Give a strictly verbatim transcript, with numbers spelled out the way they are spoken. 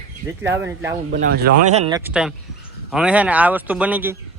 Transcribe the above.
જેટલા આવે ને એટલે આવું જ બનાવે છે. હવે છે ને નેક્સ્ટ ટાઈમ હવે છે ને આ વસ્તુ બની ગઈ.